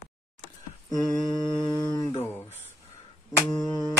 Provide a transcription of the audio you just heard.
1, 2, 1.